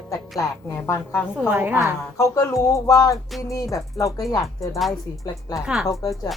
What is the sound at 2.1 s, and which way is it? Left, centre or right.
Speech, left.